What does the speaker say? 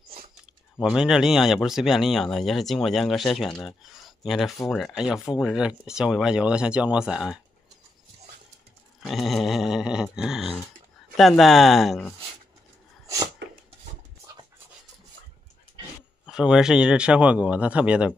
我们这领养也不是随便领养的，也是经过严格筛选的。你看这富贵，哎呀，富贵这小尾巴摇的像降落伞。嘿嘿嘿嘿，蛋蛋，富贵是一只车祸狗，它特别的。